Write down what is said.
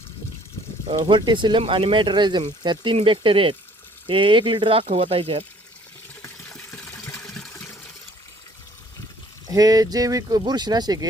व्हर्टिसिलम आणि मॅटरायझम ह्या तीन बॅक्टेरिया आहेत. हे 1 लिटर अख्खं वतायचे आहेत. हे जैविक बुरशीनाशक आहे.